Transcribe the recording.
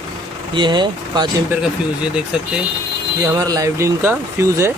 ये है 5 एम्पेयर का फ्यूज़, ये देख सकते हैं, ये हमारा लाइव लिंक का फ्यूज़ है।